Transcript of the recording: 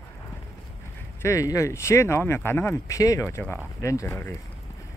저 시에 나오면 가능하면 피해요, 제가 렌즈를.